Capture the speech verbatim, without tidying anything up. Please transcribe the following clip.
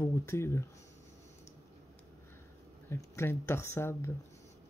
Beauté, là. Avec plein de torsades, là.